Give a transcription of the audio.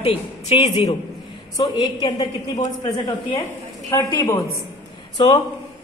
30, 30। सो एक के अंदर कितनी बोन्स प्रेजेंट होती है? 30 बोन्स। सो।